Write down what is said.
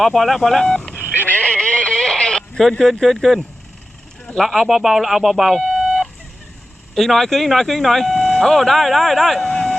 พอแล้วพอแล้ว ขึ้นขึ้นขึ้นขึ้น เราเอาเบาๆเราเอาเบาๆอีกหน่อยขึ้นอีกหน่อยขึ้นอีกหน่อยโอ้ได้ได้ได้